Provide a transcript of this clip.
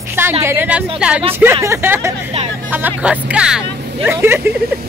Hlangene namhlanje. Amakhosikazi.